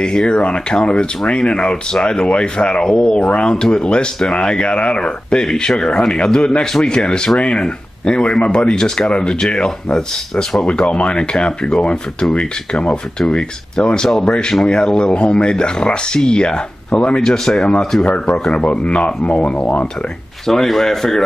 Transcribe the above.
Here on account of it's raining outside. The wife had a whole round to it list and I got out of her. Baby, sugar, honey, I'll do it next weekend. It's raining. Anyway, my buddy just got out of jail. That's what we call mining camp. You go in for 2 weeks, you come out for 2 weeks. So in celebration, we had a little homemade raicilla. So let me just say I'm not too heartbroken about not mowing the lawn today. So anyway, I figured